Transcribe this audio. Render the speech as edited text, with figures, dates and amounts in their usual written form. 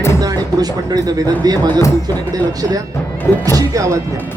आणि पुरुष मंडळींना विनंती आहे, माझ्या सूचनेकडे लक्ष द्या. उक्षी गावातल्या.